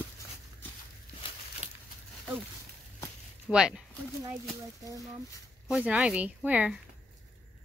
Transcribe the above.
Oh. What? Poison ivy right there, Mom. Poison ivy? Where?